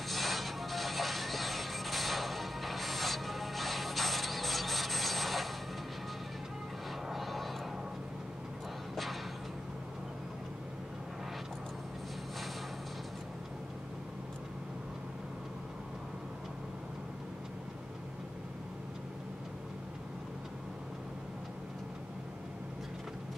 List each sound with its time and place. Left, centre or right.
0.1 s music: centre
7.1 s music: centre
8.9 s music: centre